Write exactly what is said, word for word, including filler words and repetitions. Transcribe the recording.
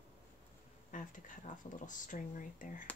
I have to cut off a little string right there.